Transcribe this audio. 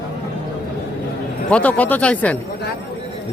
কত কত চাইছেন?